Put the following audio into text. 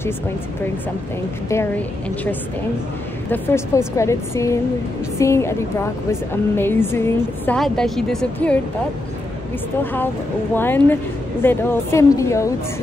She's going to bring something very interesting. The first post-credit scene, seeing Eddie Brock was amazing. Sad that he disappeared, but we still have one little symbiote.